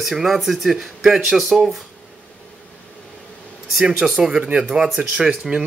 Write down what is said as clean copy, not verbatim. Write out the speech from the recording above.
17, 5 часов, 7 часов, вернее, 26 минут.